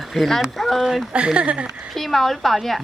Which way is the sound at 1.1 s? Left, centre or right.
Right.